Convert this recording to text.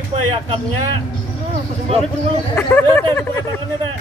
Payakannya. Ya, teh, pakai tangannya, teh.